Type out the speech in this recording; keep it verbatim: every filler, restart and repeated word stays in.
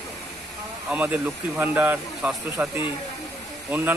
আমাদের লক্ষ্মীর ভাণ্ডার, স্বাস্থ্যসাথী, অন্যান্য।